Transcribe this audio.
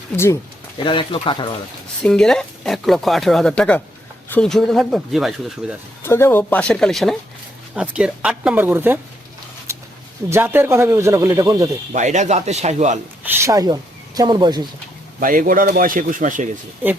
জি। এটার 1,18,000 টাকা। সিঙ্গেলে 1,18,000 টাকা। সুযোগ সুবিধা থাকবে? জি ভাই, সুযোগ সুবিধা আছে। চলে যাবো পাশের কালেকশনে। আজকের 8 নম্বর গরুতে। জাতের কথা বিবেচনা করলে এটা কোন জাতের? ভাই, এটা জাতে শাহিওয়াল। শাহিওয়াল। কেমন বয়স হয়েছে? ভাই, এগোটার বয়স 21 মাস হয়ে গেছে।